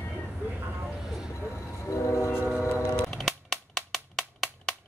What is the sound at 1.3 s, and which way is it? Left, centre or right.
Train, left.